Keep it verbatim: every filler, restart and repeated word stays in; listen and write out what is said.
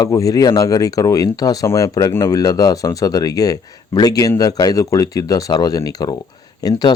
ಹಾಗೂ ಹಿರಿಯ ನಾಗರಿಕರು ಇಂತಹ ಸಮಯ ಪ್ರಜ್ಞವಿಲ್ಲದ ಸಂಸದರಿಗೆ ಬೆಳಗ್ಗೆಯಿಂದ ಕಾಯ್ದು ಕುಳಿತಿದ್ದ ಸಾರ್ವಜನಿಕರು. ಇಂತಹ.